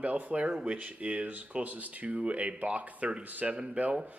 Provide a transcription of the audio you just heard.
Bellflare, which is closest to a Bach 37 bell.